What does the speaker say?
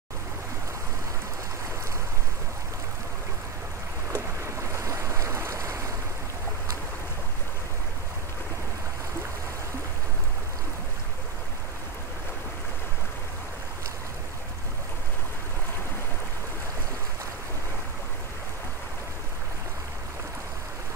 (no speech)